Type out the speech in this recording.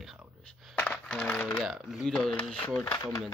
Pleegouders. Ja, Ludo is een soort van mijn.